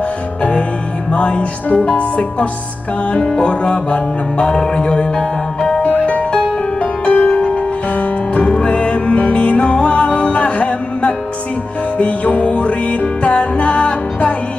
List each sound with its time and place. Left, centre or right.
0.4 s music: left
4.6 s speech: left
5.9 s music: left